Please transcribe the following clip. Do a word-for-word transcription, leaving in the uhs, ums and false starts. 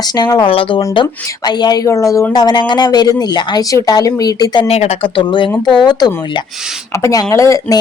പ്രശ്നങ്ങളുള്ളത് കൊണ്ടും വയ്യാഴിക ഉള്ളത് കൊണ്ടും അവനങ്ങനെ വരുന്നില്ല. അഴിച്ചു വിട്ടാലും വീട്ടിൽ തന്നെ കിടക്കത്തുള്ളൂ, എങ്ങും പോകത്തൊന്നുമില്ല. അപ്പം ഞങ്ങൾ.